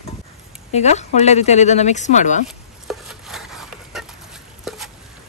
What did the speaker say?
ಈಗ ಒಳ್ಳೆ ರೀತಿಯಲ್ಲಿ ಇದನ್ನು ಮಿಕ್ಸ್ ಮಾಡುವ.